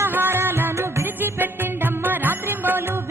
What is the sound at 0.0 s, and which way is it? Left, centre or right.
Music, right.